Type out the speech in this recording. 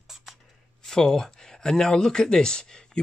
4. And now look at this.